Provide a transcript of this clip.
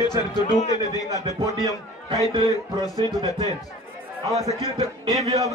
To do anything at the podium, kindly proceed to the tent. Our security, if you have